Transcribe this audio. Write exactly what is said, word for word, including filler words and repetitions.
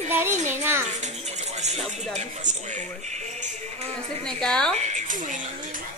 Dari na. Sa Abu Dhabi. Work. Nasip na ikaw?